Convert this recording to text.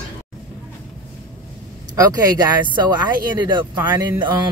Okay, guys, so I ended up finding